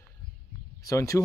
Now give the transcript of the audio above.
So in